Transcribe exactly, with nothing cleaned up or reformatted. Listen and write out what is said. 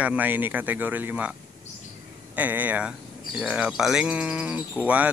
Karena ini kategori lima E ya, ya paling kuat.